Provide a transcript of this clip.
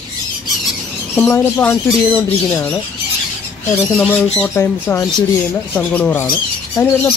നമ്മളതിനിപ്പോൾ hand feed ചെയ്തുകൊണ്ടിരിക്കുന്നതാണ്. ഏകദേശം നമ്മൾ 4 times hand feed ചെയ്യുന്ന സൺകൊണൂറാണ്. അതിന് വരുന്ന.